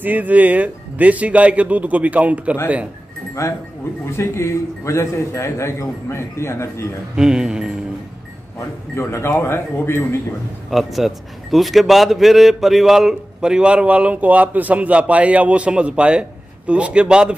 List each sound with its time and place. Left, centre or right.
0.0 s speech: right
3.4 s a man's voice: left
7.2 s a man's voice: centre
9.0 s a man's voice: left
10.7 s a man's voice: centre